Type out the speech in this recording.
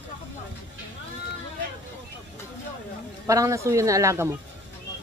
Parang nasuyo na alaga mo.